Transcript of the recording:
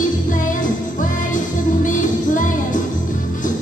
Playing where you shouldn't be playing.